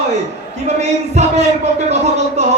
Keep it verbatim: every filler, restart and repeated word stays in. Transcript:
কিভাবে ইনসাফের পক্ষে কথা বলতে হয়।